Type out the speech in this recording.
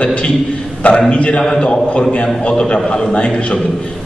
ঠিক, তারা নিজেরা হয়তো অক্ষর জ্ঞান অতটা ভালো নাই কৃষকদের।